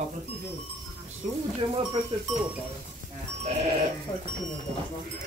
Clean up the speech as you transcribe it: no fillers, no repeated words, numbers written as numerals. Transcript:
Suge, mă, peste tot. Hai că punem asta.